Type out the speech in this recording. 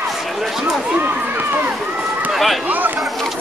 5.